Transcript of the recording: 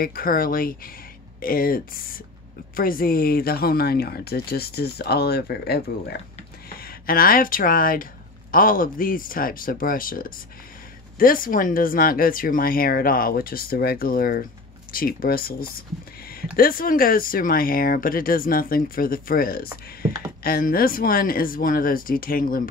Curly, it's frizzy, the whole nine yards. It just is all over, everywhere. And I have tried all of these types of brushes. This one does not go through my hair at all, which is the regular cheap bristles. This one goes through my hair, but it does nothing for the frizz. And this one is one of those detangling